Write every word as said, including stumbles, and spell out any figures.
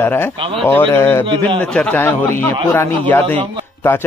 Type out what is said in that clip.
रहा है और विभिन्न चर्चाएं हो रही हैं, पुरानी यादें ताजा।